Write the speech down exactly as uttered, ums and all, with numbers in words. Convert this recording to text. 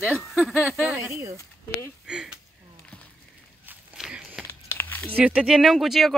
Dedos. Todo herido. Sí. Si usted tiene un cuchillo